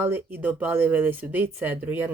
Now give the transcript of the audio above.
І добавили сюди й цедру. Я